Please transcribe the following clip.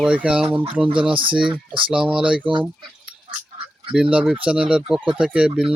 সবাইকে আমন্ত্রণ জানাচ্ছি। আসসালামু আলাইকুম। বিন লাবিব চ্যানেলের পক্ষ থেকে বিন।